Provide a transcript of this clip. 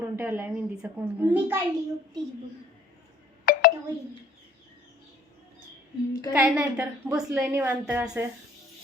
करून ठेवलाय मेहंदीचा कोण. मी काढली तिची बघ. काय नाही तर बसलोय निवांत असं.